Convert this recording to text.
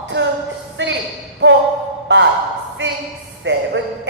2, 3, 4, 5, 6, 7,